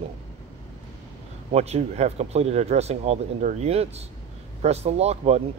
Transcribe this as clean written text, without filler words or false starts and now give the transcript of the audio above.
Once you have completed addressing all the indoor units, press the lock button.